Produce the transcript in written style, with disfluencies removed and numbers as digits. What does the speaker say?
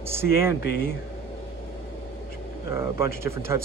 C and B, a bunch of different types.